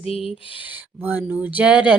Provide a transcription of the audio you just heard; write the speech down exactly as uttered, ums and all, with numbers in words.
ಮನುಜರ.